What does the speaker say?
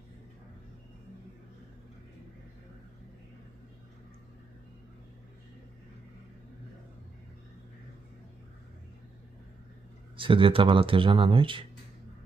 Seu dedo tava latejando à noite?